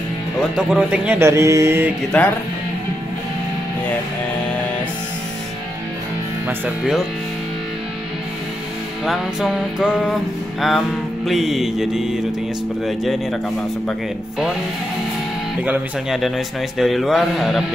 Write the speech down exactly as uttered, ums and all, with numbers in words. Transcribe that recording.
Untuk routingnya dari gitar ini M S Masterbuilt langsung ke ampli. Jadi routingnya seperti aja. Ini rekam langsung pakai handphone. Jadi kalau misalnya ada noise-noise dari luar, harap